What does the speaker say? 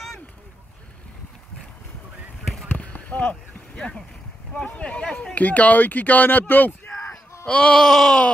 Keep going, Abdul. Oh!